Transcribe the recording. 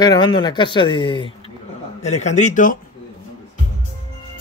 Grabando en la casa de Alejandrito.